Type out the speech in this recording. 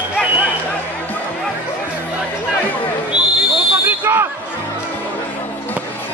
Ô, Fabrício!